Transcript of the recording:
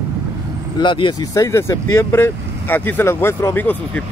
La 16 de septiembre, aquí se las muestro, amigos suscriptores.